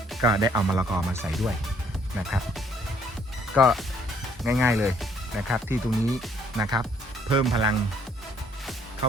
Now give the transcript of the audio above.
ก็ได้เอามะละกอมาใส่ด้วย นะครับ ก็ ง่ายๆเลยนะครับที่ตรงนี้นะครับ เพิ่มพลัง เข้า